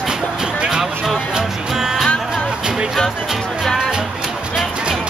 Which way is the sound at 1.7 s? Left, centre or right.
Centre.